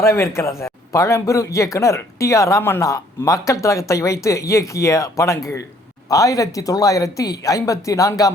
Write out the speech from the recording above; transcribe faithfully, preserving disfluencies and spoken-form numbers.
வரவேற்கிறது. பழம்பெரும் இயக்குனர் டி ஆர் ராமண்ணா மக்கள் திலகத்தை வைத்து இயக்கிய படங்கள். ஆயிரத்தி தொள்ளாயிரத்தி ஐம்பத்தி நான்காம்.